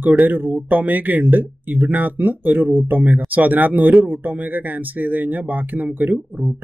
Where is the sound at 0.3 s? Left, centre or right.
Right.